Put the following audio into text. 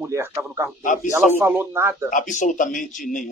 Mulher que estava no carro dele. Ela falou nada. Absolutamente nenhum.